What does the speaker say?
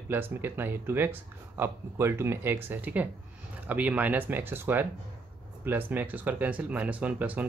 Plus में कितना है 2x, अब इक्वल टू में x है, ठीक है। अब ये माइनस में x square plus में x square cancel, -1 plus 1।